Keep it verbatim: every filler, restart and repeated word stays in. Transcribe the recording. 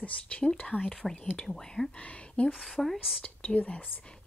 Is too tight for you to wear, you first do this.